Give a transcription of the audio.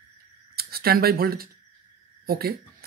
Stand by voltage okay.